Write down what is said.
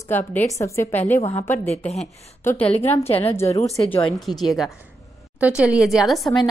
का अपडेट सबसे पहले वहां पर देते हैं, तो टेलीग्राम चैनल जरूर से ज्वाइन कीजिएगा। तो चलिए ज़्यादा समय।